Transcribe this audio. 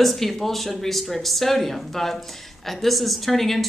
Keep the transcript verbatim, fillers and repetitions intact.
People should restrict sodium, but uh, this is turning into